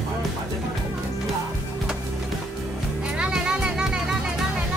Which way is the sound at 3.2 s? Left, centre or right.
Centre.